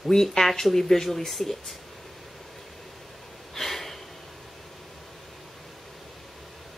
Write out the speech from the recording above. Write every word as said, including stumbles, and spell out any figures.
We actually visually see it.